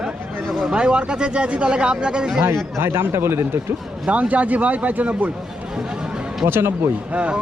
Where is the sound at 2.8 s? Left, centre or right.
Right.